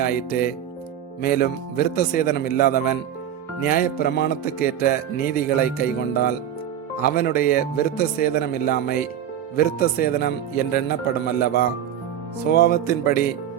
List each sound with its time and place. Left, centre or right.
0.0 s speech: centre